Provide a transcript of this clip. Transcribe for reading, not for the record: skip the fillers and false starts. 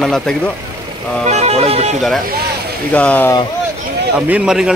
ತೆಗೆದು ಒಳಗೆ ಬಿಡ್ತಿದ್ದಾರೆ. ಈಗ ಆ ಮೀನು ಮರಿಗಳನ್ನ.